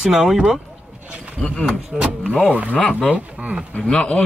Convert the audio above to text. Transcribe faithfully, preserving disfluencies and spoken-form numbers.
See not on you, bro? Mm-mm. No, it's not, bro. Mm. It's not on.